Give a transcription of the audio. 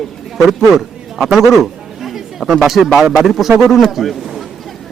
ফরিদপুর। আপনার গরু? আপনার বাড়ির পোষা গরু নাকি?